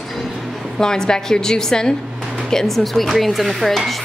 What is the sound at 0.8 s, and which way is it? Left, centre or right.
A woman's voice, centre.